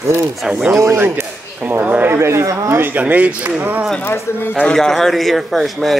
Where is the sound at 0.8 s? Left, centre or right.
Right.